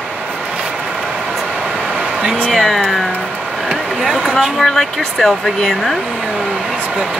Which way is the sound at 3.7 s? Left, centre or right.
Centre.